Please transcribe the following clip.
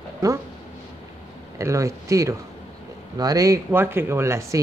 ¿No? Lo estiro. Lo haré igual que con la silla.